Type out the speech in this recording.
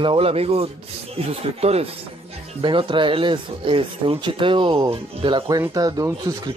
Hola, hola amigos y suscriptores, vengo a traerles un chiteo de la cuenta de un suscriptor.